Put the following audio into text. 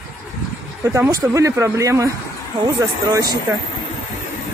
Потому что были проблемы у застройщика.